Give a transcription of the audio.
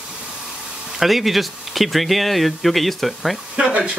I think if you just keep drinking it, you'll get used to it, right?